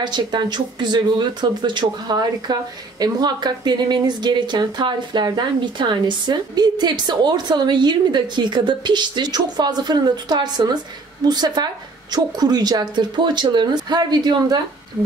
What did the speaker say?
Gerçekten çok güzel oluyor. Tadı da çok harika. Muhakkak denemeniz gereken tariflerden bir tanesi. Bir tepsi ortalama 20 dakikada pişti. Çok fazla fırında tutarsanız bu sefer çok kuruyacaktır poğaçalarınız. Her videomda